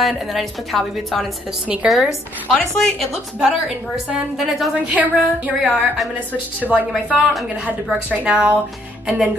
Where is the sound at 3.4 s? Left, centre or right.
Centre.